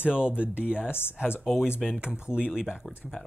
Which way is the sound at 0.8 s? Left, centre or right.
Left.